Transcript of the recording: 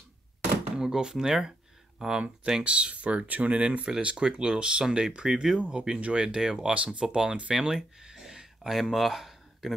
And we'll go from there. Thanks for tuning in for this quick little Sunday preview. Hope you enjoy a day of awesome football and family. I am going to